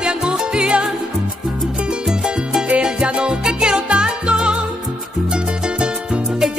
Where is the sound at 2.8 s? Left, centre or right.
Right.